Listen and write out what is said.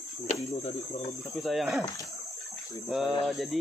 10 kilo tadi kurang lebih. Tapi sayang. Jadi.